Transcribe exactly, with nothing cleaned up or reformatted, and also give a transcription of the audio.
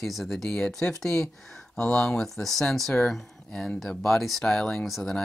Of the D eight fifty, along with the sensor and uh, body stylings of the